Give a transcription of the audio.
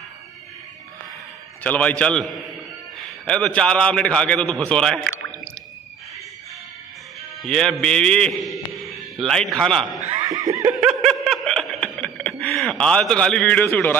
चल भाई चल। अरे तो 4 आमलेट खा के तो तू फंसो रहा है। ये बेबी लाइट खाना। आज तो खाली वीडियो शूट हो रहा है।